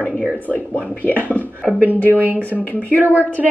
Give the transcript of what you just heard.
Here it's like 1 p.m. I've been doing some computer work today.